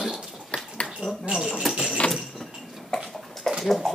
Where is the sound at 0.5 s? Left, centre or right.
Left.